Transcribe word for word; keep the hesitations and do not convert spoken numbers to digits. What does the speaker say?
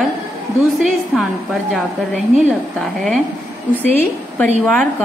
दूसरे स्थान पर जाकर रहने लगता है, उसे परिवार का।